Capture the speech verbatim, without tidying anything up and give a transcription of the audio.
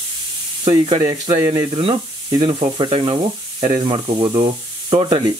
So ಈ ಕಡೆ extra ಏನೇ ಇದ್ರೂ ಇದನ್ನು ಪರ್ಫೆಕ್ಟಾಗಿ ನಾವು ಅರೇಂಜ್ ಮಾಡ್ಕೋಬೋದು ಟೋಟಲಿ.